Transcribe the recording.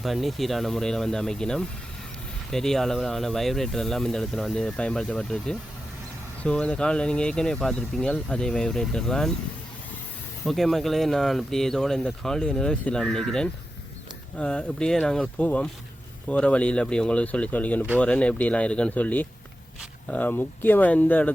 பண்ணி சீரான முறையில் வந்து அமைக்கணும். பெரிய அளவிலான வைப்ரேட்டர் எல்லாம் இந்த இடத்துல வந்து பயன்படுத்தப்பட்டிருக்கு. ஸோ இந்த காலில் நீங்கள் ஏற்கனவே பார்த்துருப்பீங்க, அதே வைப்ரேட்டர் தான். ஓகே மக்களே, நான் இப்படி இதோட இந்த காணொலியை நிறைவு செய்யலாம் நினைக்கிறேன். இப்படியே நாங்கள் போவோம். போகிற வழியில் அப்படி உங்களுக்கு சொல்லிக்கொண்டு போகிறேன் எப்படியெல்லாம் இருக்குன்னு சொல்லி. முக்கியமாக இந்த இடத்துல.